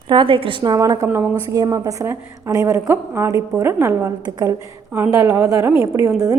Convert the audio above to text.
ராதே கிருஷ்ணா. வணக்கம். நான் உங்கள் சுகியம்மா பேசுகிறேன். அனைவருக்கும் ஆடிப்பூர நல்வாழ்த்துக்கள். ஆண்டாள் அவதாரம் எப்படி வந்ததுன்னு